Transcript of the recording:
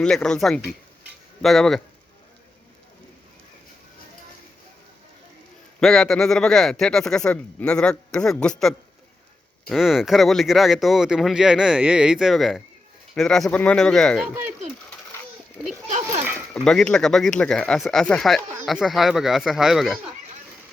लेकराला सांगती. बघा बघा बघा, आता नजर बघा, थेट असं कसं नजरा कसं घुसतात. खरं बोलले की राग येतो. ते म्हणजे आहे ना, हे हेच आहे बघा. नाहीतर असं पण म्हणे बघा. निघतो का इथून? निघतो का? बघितलं का, बघितलं का? असं असं हाय, असं हाय बघा, असं हाय बघा.